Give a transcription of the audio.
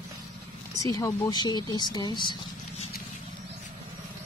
See how bushy it is, guys.